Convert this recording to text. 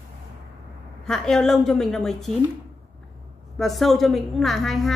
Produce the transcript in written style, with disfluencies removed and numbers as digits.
Hạ eo lông cho mình là 19. Và sâu cho mình cũng là 22.